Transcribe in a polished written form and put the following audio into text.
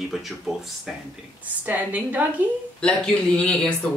But you're both standing. Standing doggy? Like you're leaning against the